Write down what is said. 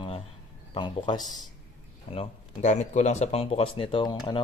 Pangbukas. Ano? Gamit ko lang sa pangbukas nitong ano.